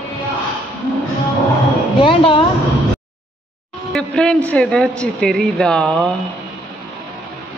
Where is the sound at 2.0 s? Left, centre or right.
Left.